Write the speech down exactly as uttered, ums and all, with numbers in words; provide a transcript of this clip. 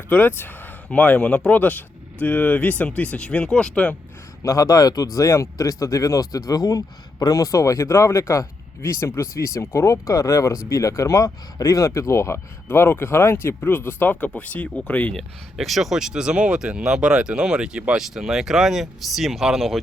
Тракторець маємо на продаж, вісім тисяч він коштує. Нагадаю, тут З Н триста дев'яносто двигун, примусова гідравліка, вісім плюс вісім коробка, реверс біля керма, рівна підлога. Два роки гарантії, плюс доставка по всій Україні. Якщо хочете замовити, набирайте номер, який бачите на екрані. Всім гарного